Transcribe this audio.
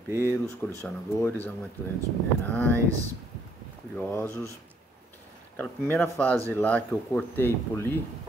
Garimpeiros, colecionadores, amantes dos minerais, curiosos. Aquela primeira fase lá que eu cortei e poli,